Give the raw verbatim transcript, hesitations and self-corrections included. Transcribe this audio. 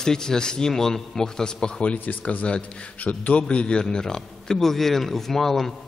Встретясь с Ним, Он мог нас похвалить и сказать, что добрый и верный раб, ты был верен в малом,